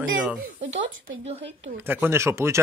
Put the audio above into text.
Один тут спить, другий тут. Так вони що, виходить,